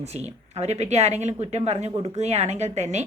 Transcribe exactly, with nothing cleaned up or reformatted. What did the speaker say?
ചെയ്യും. അവരെപ്പറ്റി ആരെങ്കിലും കുറ്റം പറഞ്ഞു കൊടുക്കുകയാണെങ്കിൽ തന്നെ.